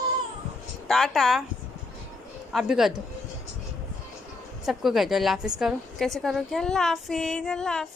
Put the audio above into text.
टाटा। आप भी कर दो, सबको कह दो अल्लाह हाफिज़ करो। कैसे करो क्या? अल्लाह हाफिज़, अल्लाह हाफिज़।